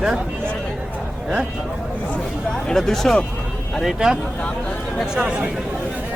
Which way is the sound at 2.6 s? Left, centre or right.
Centre.